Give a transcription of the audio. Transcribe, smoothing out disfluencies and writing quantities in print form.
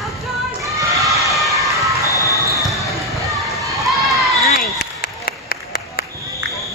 Nice.